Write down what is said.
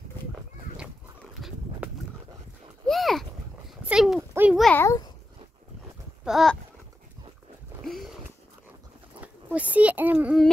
Yeah. So we will, but we'll see it in a minute.